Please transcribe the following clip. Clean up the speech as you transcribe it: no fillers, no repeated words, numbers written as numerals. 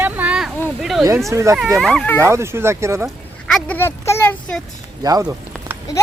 ಅಮ್ಮ, ಹ್ಞೂ ಬಿಡು. ಏನು ಶೂಸ್ ಹಾಕಿದ್ಯಮ್ಮ? ಯಾವುದು ಶೂಸ್ ಹಾಕಿರೋದು? ಅದು red colour shoes. ಯಾವುದು?